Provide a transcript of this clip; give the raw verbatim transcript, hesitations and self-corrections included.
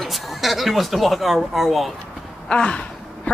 He wants to walk our, our walk. Ah.